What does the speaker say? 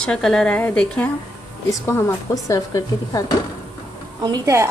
अच्छा कलर आया है, देखें आप। इसको हम आपको सर्व करके दिखाते हैं। उम्मीद है।